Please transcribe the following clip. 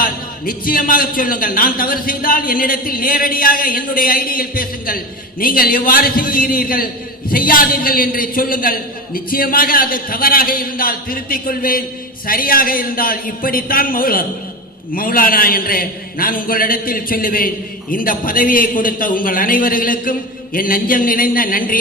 நிச்சயமாக சொல்லுங்கள். நான் தவறு செய்தால் என்னிடத்தில் நேரடியாக என்னுடைய ஐடியில் பேசுங்கள். நீங்கள் எவ்வாறு செய்கிறீர்கள், செய்யாதீர்கள் என்று சொல்லுங்கள். நிச்சயமாக அது தவறாக இருந்தால் திருத்திக் கொள்வேன். சரியாக இருந்தால் இப்படித்தான் மௌலானா என்று நான் உங்களிடத்தில் சொல்லுவேன். இந்த பதவியை கொடுத்த உங்கள் அனைவர்களுக்கும் என் நெஞ்சம் நிறைந்த நன்றி.